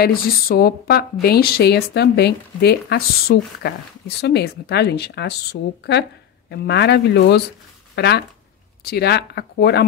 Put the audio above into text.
De sopa bem cheias também de açúcar. Isso mesmo, tá, gente? Açúcar é maravilhoso pra tirar a cor.